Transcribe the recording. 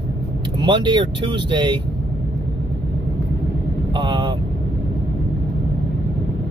Monday or Tuesday,